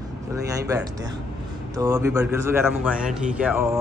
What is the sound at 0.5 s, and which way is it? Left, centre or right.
Speech, centre.